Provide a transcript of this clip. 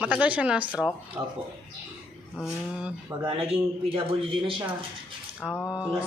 Matagal siya na stroke? Opo. Pag naging PWD na siya. Oh. Hanggang.